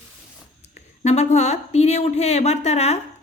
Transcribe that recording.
Number ঘ, তীরে উঠে এবার তারা।